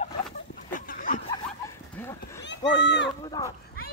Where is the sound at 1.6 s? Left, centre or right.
Centre.